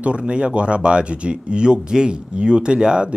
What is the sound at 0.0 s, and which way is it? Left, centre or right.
Speech, right.